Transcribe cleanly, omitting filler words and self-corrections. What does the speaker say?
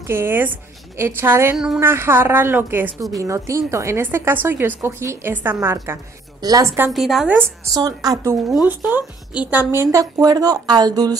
Que es echar en una jarra lo que es tu vino tinto. En este caso yo escogí esta marca. Las cantidades son a tu gusto y también de acuerdo al dulzor.